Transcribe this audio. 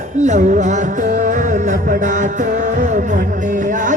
ಲವ್ವಾತೋ ಲಪಡಾತೋ ಮೊನ್ನೆ.